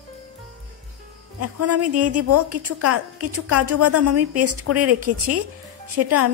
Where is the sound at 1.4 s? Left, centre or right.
Right.